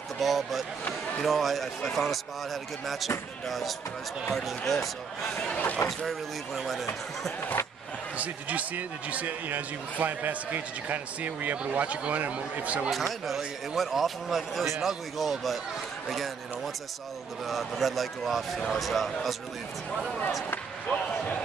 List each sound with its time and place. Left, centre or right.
0.2 s speech: centre
5.6 s speech: left
5.9 s speech: centre
8.2 s speech: right
12.9 s speech: centre
17.5 s speech: centre